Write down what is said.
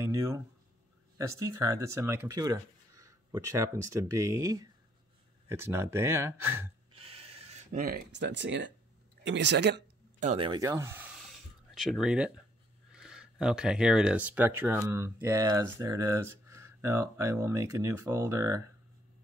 New SD card that's in my computer, which happens to be, it's not there. All right, it's not seeing it. Give me a second. Oh, there we go. I should read it. Okay, here it is. Spectrum. Yes, there it is. Now I will make a new folder.